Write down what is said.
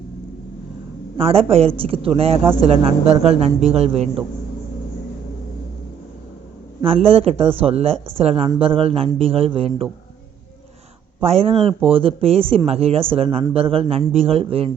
நடைப்பயிற்சிக்கு துணையாக சில நண்பர்கள் நண்பிகள் வேண்டும். நல்லது கெட்டது சொல்ல சில நண்பர்கள் நண்பிகள் வேண்டும். பயணங்களின் போது பேசி மகிழ சில நண்பர்கள் நண்பிகள் வேண்டும்.